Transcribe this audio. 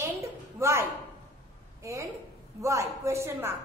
And why? And why? Question mark.